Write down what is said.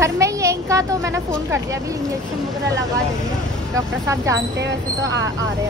घर में ही है इनका, तो मैंने फ़ोन कर दिया, अभी इंजेक्शन वगैरह लगा देंगे। डॉक्टर साहब जानते हैं वैसे तो आ रहे हैं।